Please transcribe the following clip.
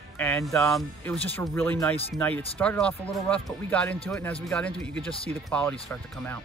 And it was just a really nice night. It started off a little rough, but we got into it, and as we got into it, you could just see the quality start to come out.